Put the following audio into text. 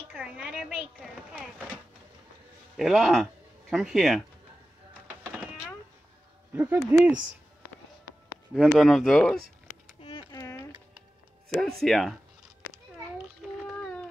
Baker, another baker. Okay. Ella, come here. Yeah. Look at this. Do you want one of those? Mm-mm. Celsia.